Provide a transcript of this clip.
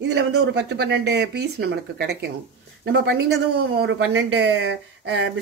இதில் வந்து ஒரு 10-12 பீஸ் நம்மளுக்கு கிடைக்கும். நம்ம பண்ணினதும் ஒரு 12.